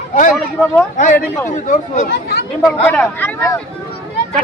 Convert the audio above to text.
তাহলে কি পাবো? ডিম পাবো কয়টা?